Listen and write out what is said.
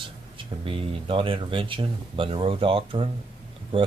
Which can be non-intervention, Monroe Doctrine,